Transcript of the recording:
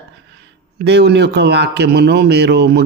దేవుని యొక్క వాక్యమును మీరు.